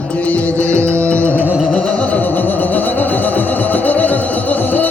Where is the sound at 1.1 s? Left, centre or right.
Left.